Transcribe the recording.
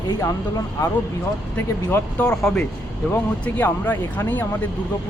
এই আন্দোলন আরও বৃহৎ থেকে বৃহত্তর হবে এবং হচ্ছে কি আমরা এখানেই আমাদের দুর্গাপুজো।